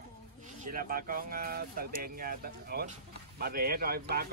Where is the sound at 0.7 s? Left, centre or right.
Right.